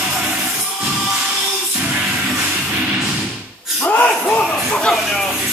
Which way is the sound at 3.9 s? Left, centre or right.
Left.